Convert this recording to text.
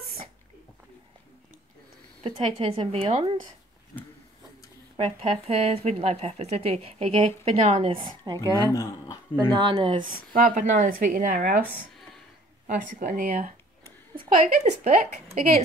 Potatoes and Beyond. Red peppers. We didn't like peppers, I do. Here you go. Bananas. There you go. Banana. Bananas. Like bananas we eat in our house. I also got any. It's quite good, this book. Again,